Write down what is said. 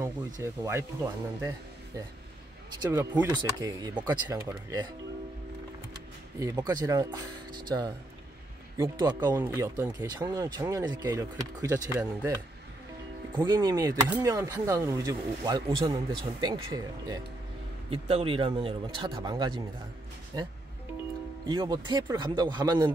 오고 이제 그 와이프가 왔는데, 예, 직접 이거 보여줬어요. 이렇게 이 먹까칠한 거를. 예. 이 먹까칠한, 진짜 욕도 아까운 이 어떤 개 창년의 새끼 이런 그 자체를 했는데, 고객님이 또 현명한 판단으로 우리 집 오셨는데 전 thank you예요. 예. 이따구로 일하면 여러분 차 다 망가집니다. 예? 이거 뭐 테이프를 감다고 감았는데.